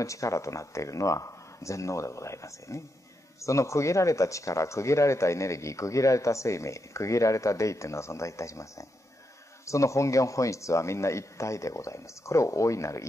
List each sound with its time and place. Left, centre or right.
0.0 s speech: left